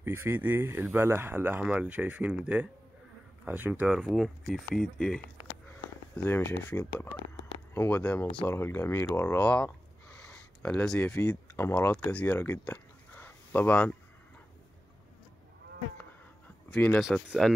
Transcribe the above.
بيفيد إيه البلح الأحمر اللي شايفينه ده؟ عشان تعرفوه بيفيد إيه. زي ما شايفين طبعا هو ده منظره الجميل والروعة الذي يفيد أمراض كثيرة جدا. طبعا في ناس هتسألني.